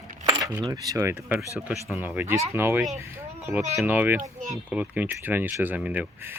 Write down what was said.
Ну і все, і тепер все точно нове. Диск новий, колодки нові. Ну, колодки він чуть раніше замінив.